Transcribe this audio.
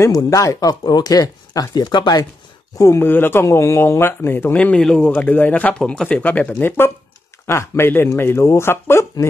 หมุนได้โอเคอ่ะเสียบเข้าไปคู่มือแล้วก็งงๆละนี่ตรงนี้มีรูกระเดือยนะครับผมก็เสียบเข้าแบบนี้ปุ๊บ อ่ะไม่เล่นไม่รู้ครับปุ๊บนี่